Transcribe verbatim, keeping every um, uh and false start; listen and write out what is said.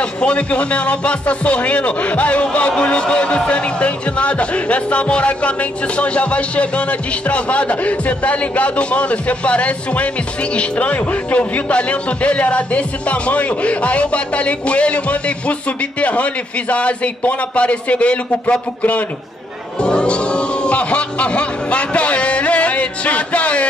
Fome que os menor passa sorrindo. Aí o bagulho doido, cê não entende nada. Essa moral com a mente sã já vai chegando a destravada. Cê tá ligado, mano, cê parece um M C estranho, que eu vi o talento dele era desse tamanho. Aí eu batalhei com ele, mandei pro subterrâneo e fiz a azeitona aparecer ele com o próprio crânio. Aham, aham, mata ele, Aí, tio. Mata ele.